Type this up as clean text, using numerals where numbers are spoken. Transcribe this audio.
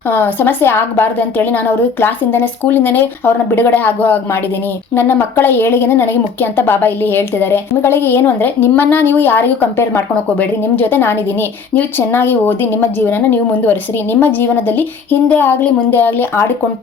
ಸಮಸ್ಯೆ ಆಗಬಾರ್ದು ಅಂತೇಳಿ ನಾನು ಅವರು ಕ್ಲಾಸಿಂದನೇ, ಸ್ಕೂಲಿಂದನೇ ಅವ್ರನ್ನ ಬಿಡುಗಡೆ ಆಗೋ ಹಾಗೆ ಮಾಡಿದ್ದೀನಿ. ನನ್ನ ಮಕ್ಕಳ ಏಳಿಗೆನೇ ನನಗೆ ಮುಖ್ಯ ಅಂತ ಬಾಬಾ ಇಲ್ಲಿ ಹೇಳ್ತಿದ್ದಾರೆ. ನಿಮಗಳಿಗೆ ಏನು ಅಂದ್ರೆ, ನಿಮ್ಮನ್ನ ನೀವು ಯಾರಿಗೂ ಕಂಪೇರ್ ಮಾಡ್ಕೊಳಕ್ ಹೋಗ್ಬೇಡ್ರಿ. ನಿಮ್ಮ ಜೊತೆ ನಾನಿದ್ದೀನಿ. ನೀವು ಚೆನ್ನಾಗಿ ಓದಿ ನಿಮ್ಮ ಜೀವನನ ನೀವು ಮುಂದುವರಿಸ್ರಿ. ನಿಮ್ಮ ಜೀವನದಲ್ಲಿ ಹಿಂದೆ ಆಗಲಿ ಮುಂದೆ ಆಗಲಿ ಆಡಿಕೊಂಡು.